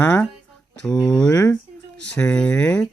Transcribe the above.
하나, 둘, 셋.